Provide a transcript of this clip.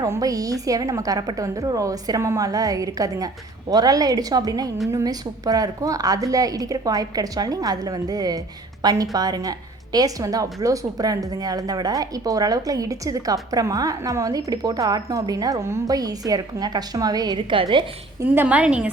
ரொம்ப ஈஸியாகவே நம்ம கரப்பட்டு வந்துடும், சிரமமாலாம் இருக்காதுங்க. உரல்ல இடித்தோம் அப்படின்னா இன்னுமே சூப்பராக இருக்கும். அதில் இடிக்கிறதுக்கு வாய்ப்பு கிடைச்சாலும் நீங்கள் அதில் வந்து பண்ணி பாருங்கள். டேஸ்ட் வந்து அவ்வளோ சூப்பராக இருந்ததுங்க அளந்த விட. இப்போ ஓரளவுக்குள்ள இடித்ததுக்கு அப்புறமா நம்ம வந்து இப்படி போட்டு ஆட்டினோம் அப்படின்னா ரொம்ப ஈஸியாக இருக்குங்க, கஷ்டமாகவே இருக்காது. இந்த மாதிரி நீங்கள்.